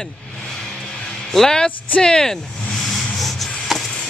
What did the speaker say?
Last 10.